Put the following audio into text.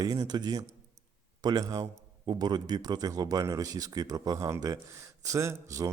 Тоді полягав у боротьбі проти глобальної російської пропаганди, це